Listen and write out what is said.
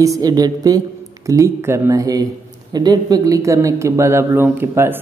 इस एडिट पे क्लिक करना है। एडिट पे क्लिक करने के बाद आप लोगों के पास।